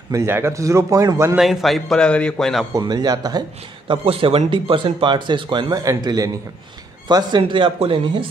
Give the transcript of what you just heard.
मिल जाएगा। तो 0.195 पर अगर ये कॉइन आपको मिल जाता है तो आपको 70% पार्ट से इस कॉइन में एंट्री लेनी है। फर्स्ट एंट्री आपको लेनी है।